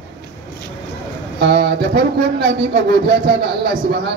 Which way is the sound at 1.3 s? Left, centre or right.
Right.